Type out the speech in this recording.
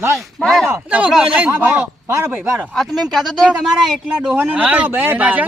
બારો ભાઈ, બારો. આ તમે એમ કહેતો હતો. એ તમારા એકલા ડોહાનો નતો, બે.